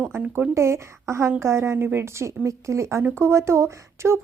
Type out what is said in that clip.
అనుకుంటే అహంకారాన్ని విడిచి మిక్కిలి అనుకువతో చూపు.